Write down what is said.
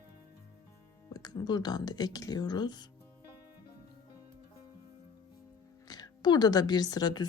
Bakın buradan da ekliyoruz. Burada da bir sıra düz.